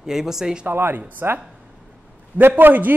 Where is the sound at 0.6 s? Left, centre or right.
Right.